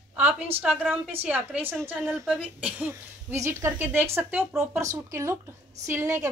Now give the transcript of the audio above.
आप इंस्टाग्राम पे Siya creation channel पर भी विजिट करके देख सकते हो प्रॉपर सूट की लुक सिलने के।